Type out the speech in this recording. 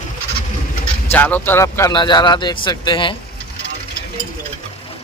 चारों तरफ का नज़ारा देख सकते हैं।